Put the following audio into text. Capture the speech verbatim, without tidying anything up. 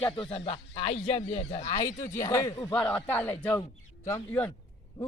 કહેતો સનભા, આઈ ગયા બે જણ. આઈ તો જ્યાં. ઉભા રહો, અત્યારે લઈ જવું. ચમ? ઈયોન.